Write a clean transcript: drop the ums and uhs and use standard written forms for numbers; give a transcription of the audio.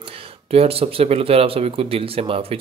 तो यार सबसे पहले तो यार आप सभी को दिल से माफ़ी।